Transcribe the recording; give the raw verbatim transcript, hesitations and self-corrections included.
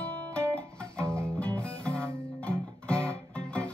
(no speech)